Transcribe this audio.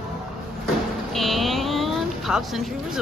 And Pop Century Resort.